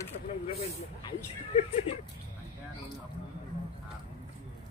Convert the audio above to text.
అంటే అప్పుడు సార్ గురించి.